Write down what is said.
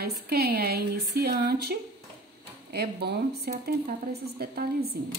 Mas quem é iniciante, é bom se atentar para esses detalhezinhos.